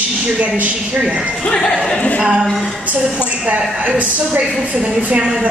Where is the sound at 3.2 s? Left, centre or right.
Right.